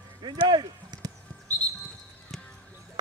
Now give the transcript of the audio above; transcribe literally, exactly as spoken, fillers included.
Liñeiro.